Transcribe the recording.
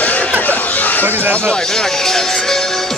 Fuck his ass up. Like, they're not gonna catch me.